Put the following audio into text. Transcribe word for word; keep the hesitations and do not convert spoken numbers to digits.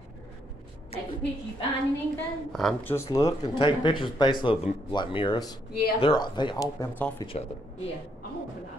Take a picture, you finding anything? I'm just looking, taking pictures basically of the like mirrors. Yeah. They're they all bounce off each other. Yeah. I'm gonna put